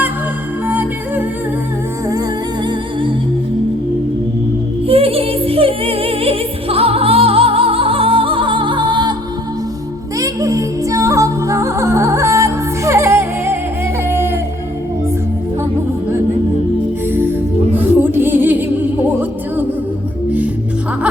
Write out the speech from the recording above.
많은 이 세상 냉정한 세상은 우리 모두 다.